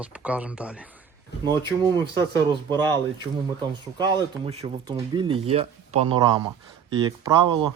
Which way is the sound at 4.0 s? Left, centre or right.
Centre.